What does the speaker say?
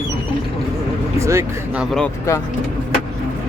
Cyk, nawrotka.